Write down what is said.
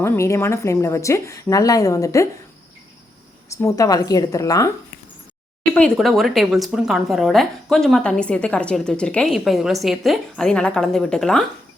மீடியமான ஃப்ளேமில் வச்சு நல்லா இதை வந்துட்டு ஸ்மூத்தாக வதக்கி எடுத்துடலாம். இப்போ இது கூட 1 டேபிள் ஸ்பூன் கார்ன்ஃப்ளவரோட கொஞ்சமாக தண்ணி சேர்த்து கரைச்சி எடுத்து வச்சுருக்கேன். இப்போ இது கூட சேர்த்து அதையும் நல்லா கலந்து விட்டுக்கலாம்.